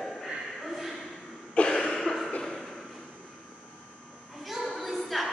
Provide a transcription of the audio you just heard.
I feel really stuck.